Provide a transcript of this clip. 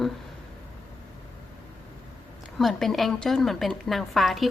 เหมือนเป็น angel เหมือนเป็นนางฟ้าที่